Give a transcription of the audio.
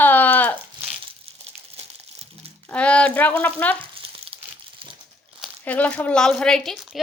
Dragon আপনার, এগুলো সব লাল ভ্যারাইটি, ঠিক।